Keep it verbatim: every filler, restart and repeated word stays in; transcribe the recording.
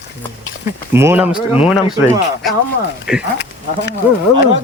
மூணம் மூணம் strike. ஆமா.